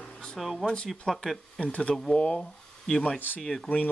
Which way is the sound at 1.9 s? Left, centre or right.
Centre.